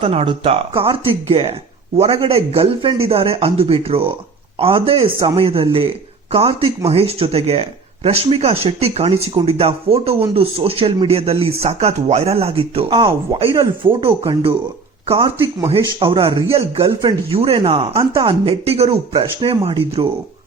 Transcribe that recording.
ಮಾತನಾಡುತ್ತಾ ಕಾರ್ತಿಕ್ಗೆ ಹೊರಗಡೆ girl friend ಇದ್ದಾರೆ ಅಂದು ಬಿಟ್ರು. ಅದೇ ಸಮಯದಲ್ಲಿ ಕಾರ್ತಿಕ್ ಮಹೇಶ್ ಜೊತೆಗೆ ರಶ್ಮಿಕಾ ಶೆಟ್ಟಿ ಕಾಣಿಸಿಕೊಂಡಿದ್ದ ಫೋಟೋ ಒಂದು ಸೋಷಿಯಲ್ ಮೀಡಿಯಾದಲ್ಲಿ ಸಖತ್ ವೈರಲ್ ಆಗಿತ್ತು. ಆ ವೈರಲ್ ಫೋಟೋ ಕಂಡು ಕಾರ್ತಿಕ್ ಮಹೇಶ್ ಅವರ real girl friend ಯೂರೇನಾ ಅಂತ ನೆಟ್ಟಿಗರು ಪ್ರಶ್ನೆ ಮಾಡಿದ್ರು.